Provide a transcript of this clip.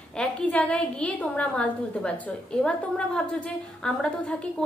একই জায়গায় গিয়ে তোমরা মাল তুলতে পারছো। এবার তোমরা ভাবছো যে আমরা তো থাকি।